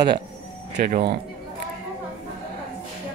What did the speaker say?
的这种。